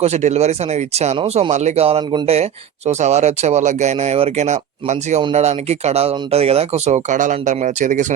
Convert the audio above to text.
కొంచెం డెలివరీస్ అనేవి ఇచ్చాను. సో మళ్ళీ కావాలనుకుంటే సో సవారీ వచ్చే వాళ్ళకైనా ఎవరికైనా మంచిగా ఉండడానికి కడ ఉంటుంది కదా, సో కడాలు అంటాం కదా చేతికి.